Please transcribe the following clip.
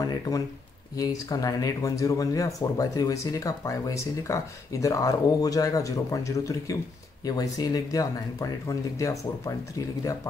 81, ये इसका 9810 बन गया, 4/3 वैसे लिखा, पाई वैसे लिखा, इधर RO हो जाएगा 0.03 क्यूब, ये वैसे ही लिख दिया, 9.81 लिख दिया, 4.3 लिख दिया।